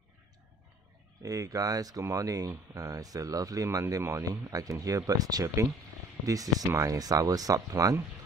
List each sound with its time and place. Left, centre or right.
1.2 s speech: right